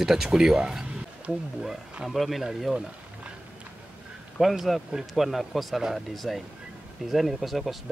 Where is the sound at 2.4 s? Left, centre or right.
Centre.